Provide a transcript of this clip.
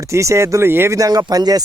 తీసే ఎద్దులు ఏ విధంగా పనిచేస్తాయి.